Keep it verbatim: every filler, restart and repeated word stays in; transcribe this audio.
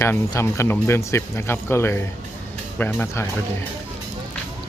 การทำขนมเดือนสิบนะครับ ก็เลย แวะมาถ่ายพอดี